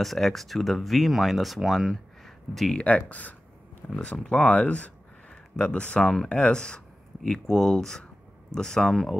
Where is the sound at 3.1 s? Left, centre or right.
Left.